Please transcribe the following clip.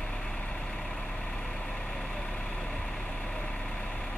(no speech)